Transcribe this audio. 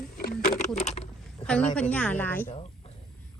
พุ่น ทางนี้เพิ่นหญ้าหลาย